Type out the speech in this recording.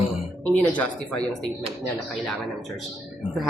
Hindi na justify yung statement niya na kailangan ng church to.